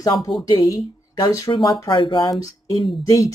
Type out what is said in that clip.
Example D goes through my programs in detail.